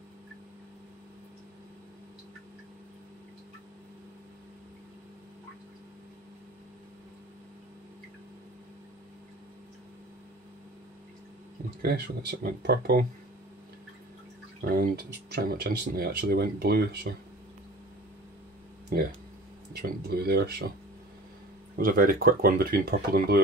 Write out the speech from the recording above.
Okay, so that's it went purple, and it's pretty much instantly actually went blue, so yeah, it went blue there, so it was a very quick one between purple and blue.